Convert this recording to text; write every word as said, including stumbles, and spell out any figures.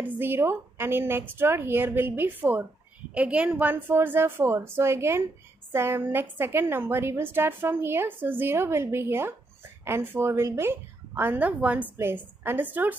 zero, and in next row here will be four. Again one fours are four. So again same next second number you will start from here. So zero will be here and four will be on the ones place. Understood?